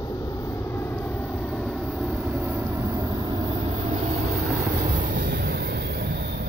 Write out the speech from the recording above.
(no speech)